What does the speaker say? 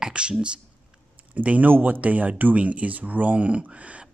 Actions. They know what they are doing is wrong.